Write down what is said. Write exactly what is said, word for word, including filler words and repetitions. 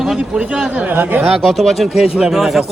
পরিচয় আছে? হ্যাঁ, গত বছর খেয়েছিলাম এনার কাছ।